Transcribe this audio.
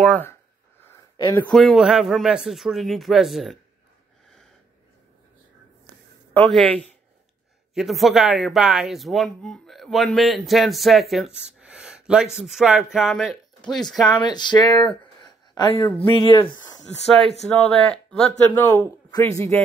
And the Queen will have her message for the new president. Okay. Get the fuck out of here. Bye. It's 1 minute and 10 seconds. Like, subscribe, comment. Please comment, share on your media sites and all that. Let them know Crazy Dan.